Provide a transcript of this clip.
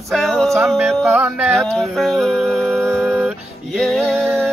Sans me connaître. Yeah.